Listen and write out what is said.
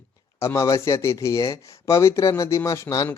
અમાવસ્યા તિથિએ પવિત્ર નદીમાં સ્નાન.